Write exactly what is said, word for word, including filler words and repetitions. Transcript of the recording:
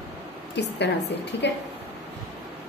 इस तरह से, ठीक है।